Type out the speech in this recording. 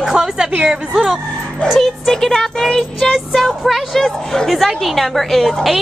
Close up here of his little teeth sticking out there. He's just so precious. His ID number is